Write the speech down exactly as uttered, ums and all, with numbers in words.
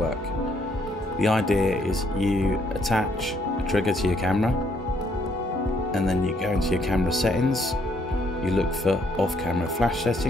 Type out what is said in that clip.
Work. The idea is you attach a trigger to your camera and then you go into your camera settings, you look for off-camera flash settings.